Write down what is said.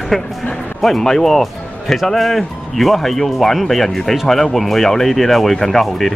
喂，唔係喎，其實咧，如果係要玩美人魚比賽咧，會唔會有呢啲咧會更加好啲？